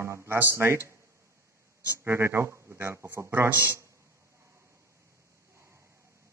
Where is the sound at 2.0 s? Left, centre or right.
Right.